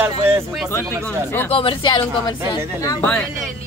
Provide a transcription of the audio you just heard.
Fue eso, un corte comercial. Un comercial, un comercial. Dele, dele. Vaya.